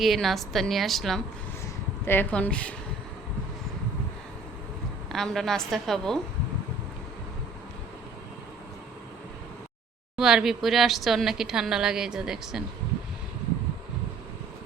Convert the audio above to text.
গিয়ে নাস্তা নিয়ে আসলাম। তো এখন আমরা নাস্তা খাবো। আরবি পরে আসছে, ওর নাকি ঠান্ডা লাগে, এই যে দেখছেন।